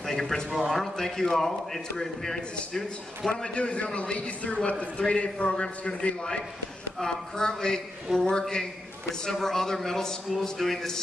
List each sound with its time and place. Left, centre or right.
0.0 s a man's voice: centre
0.9 s a man's voice: centre
3.3 s a man's voice: left; by 11.0 s centre